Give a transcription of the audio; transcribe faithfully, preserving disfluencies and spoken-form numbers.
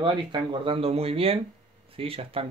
Bari está engordando muy bien, ¿sí? Ya están.